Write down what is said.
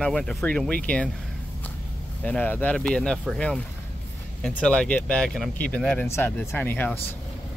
I went to Freedom Weekend, and that'll be enough for him until I get back, and I'm keeping that inside the tiny house.